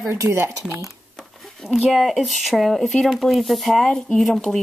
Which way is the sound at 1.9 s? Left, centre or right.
Centre.